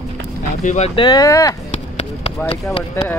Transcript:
Happy birthday भाई का birthday.